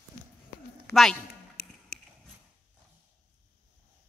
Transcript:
Vai.